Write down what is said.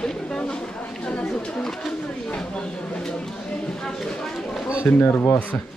Și nervoasă.